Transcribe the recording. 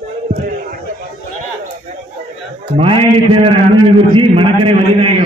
Mayandi Thevar Annankurichi Manakkarai Vallinayagam.